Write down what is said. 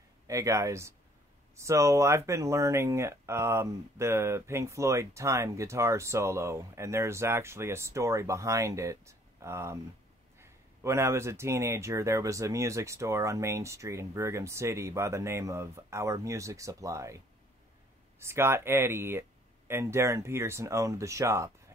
Hey guys, so I've been learning the Pink Floyd Time guitar solo, and there's actually a story behind it. When I was a teenager, there was a music store on Main Street in Brigham City by the name of Our Music Supply. Scott Eddy and Darren Peterson owned the shop.